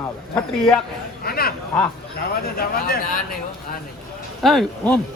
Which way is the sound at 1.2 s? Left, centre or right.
Left.